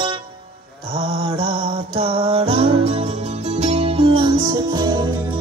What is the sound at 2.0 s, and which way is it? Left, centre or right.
Music, centre.